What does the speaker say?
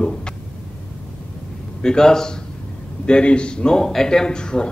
Because there is no attempt for